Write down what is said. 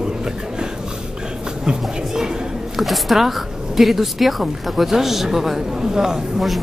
Вот так. Какой-то страх перед успехом, такой тоже же бывает? Да, может.